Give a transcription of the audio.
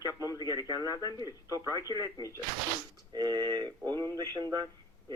Yapmamız gerekenlerden birisi. Toprağı kirletmeyeceğiz. Onun dışında.